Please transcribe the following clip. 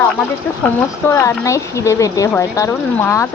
আমাদের তো সমস্ত রান্নাই শিলে বেটে হয়, কারণ মা তো।